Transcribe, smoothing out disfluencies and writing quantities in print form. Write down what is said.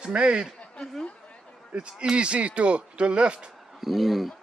It's made. It's easy to lift.